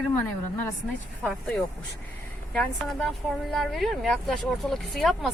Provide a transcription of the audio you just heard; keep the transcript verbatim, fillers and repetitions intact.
Manevranın arasında hiçbir fark da yokmuş. Yani sana ben formüller veriyorum. Yaklaş, ortala, küsü yapma.